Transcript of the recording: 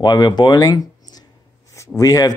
While we're boiling, we have